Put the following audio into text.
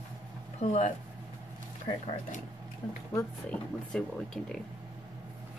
Pull up credit card thing. Let's see. Let's see what we can do.